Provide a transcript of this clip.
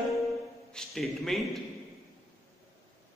Statement.